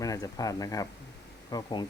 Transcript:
ไม่น่าจะพลาดนะครับ ก็คง